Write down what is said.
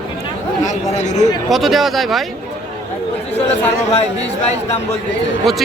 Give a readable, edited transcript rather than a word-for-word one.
কত দেওয়া যায় ভাই? 25 হলে ছাড়বো ভাই, 20-22 দাম বলতেছে। 25।